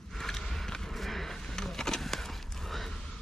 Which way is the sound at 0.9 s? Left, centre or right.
Centre.